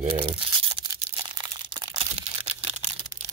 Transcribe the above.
There.